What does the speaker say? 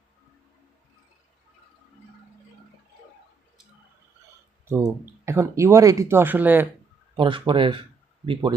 তো এখন ইউ আর এটি তো আসলে পরস্পরের বিপরীত।